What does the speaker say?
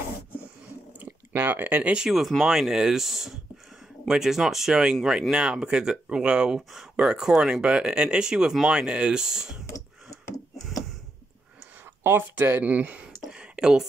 Now, an issue with mine is, which is not showing right now because, well, we're recording, but an issue with mine is, often it will